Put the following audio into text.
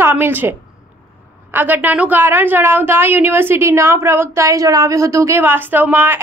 સામેલ છે. આ ઘટનાનું કારણ જણાવતા યુનિવર્સિટીના પ્રવક્તાએ જણાવ્યું હતું કે વાસ્તવમાં